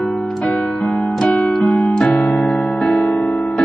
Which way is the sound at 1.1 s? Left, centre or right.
Centre.